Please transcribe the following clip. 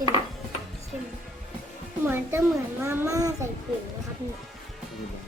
เหมือนจะเหมือนมาม่าใส่ผงนะครับเนี่ย